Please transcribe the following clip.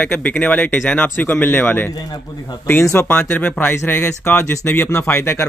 के बिकने वाले डिजाइन आप सभी को मिलने वाले हैं। डिजाइन आपको दिखाता हूँ। 305 रुपये प्राइस रहेगा इसका। जिसने भी अपना फायदा कर।